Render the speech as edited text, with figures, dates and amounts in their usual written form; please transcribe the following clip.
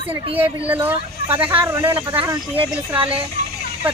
TA బిల్లులో 2016 TA bills రాలే.